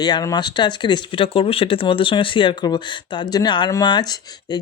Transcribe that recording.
এই আর মাছটা আজকে রেসিপিটা করবো, সেটা তোমাদের সঙ্গে শেয়ার করব। তার জন্য আর মাছ, এই।